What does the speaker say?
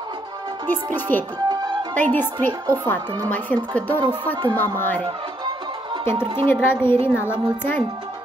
Despre fete, dar e despre o fată numai, fiindcă doar o fată mama are. Pentru tine, dragă Irina, la mulți ani!